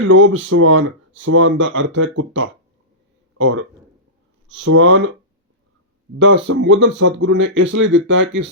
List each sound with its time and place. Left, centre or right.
0.0 s speech: right
1.1 s speech: right
3.3 s speech: right
6.1 s speech: right